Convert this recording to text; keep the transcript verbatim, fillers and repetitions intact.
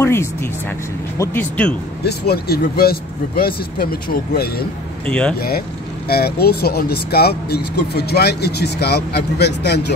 What is this actually? What this do? This one, it reverse, reverses premature graying. Yeah. Yeah. Uh, also on the scalp, it's good for dry, itchy scalp and prevents dandruff.